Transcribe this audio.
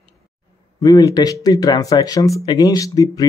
We will test the transactions against the